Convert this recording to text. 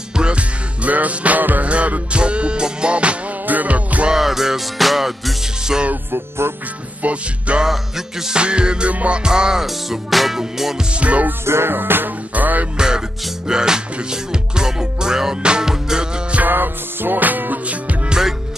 Rest. Last night I had a talk with my mama. Then I cried, asked God, did she serve her purpose before she died? You can see it in my eyes, a brother wanna slow down. I ain't mad at you, daddy, cause you gon' come around knowing that the times is hard, but you can make.